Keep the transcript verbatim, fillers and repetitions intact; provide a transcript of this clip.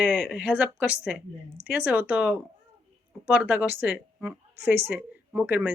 হেজাব করছে, ঠিক আছে, ও তো পর্দা করছে ফেসে, মুখের মাঝে।